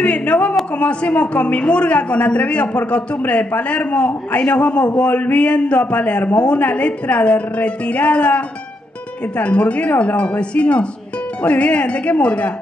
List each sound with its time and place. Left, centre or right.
0.0 s a man's voice: left
9.4 s a man's voice: left